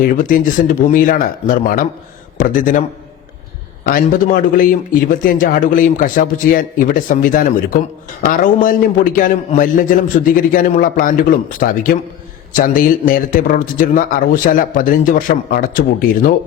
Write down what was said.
75 saint ഭൂമിയിലാണ് നിർമ്മാണം. പ്രതിദിനം 50 മാടുകളെയും 25 ആടുകളെയും കശാപ്പ് ചെയ്യാൻ ഇവിടെ സംവിധാനമൊരുക്കും. അറവ് മാലിന്യം പൊടിക്കാനും മലിനജലം ശുദ്ധീകരിക്കാനുമുള്ള പ്ലാന്റുകളും സ്ഥാപിക്കും. ചന്തയിൽ നേരത്തെ പ്രവർത്തിച്ചിരുന്ന അറവുശാല 15 വർഷം അടച്ചുപൂട്ടിയിരുന്നു.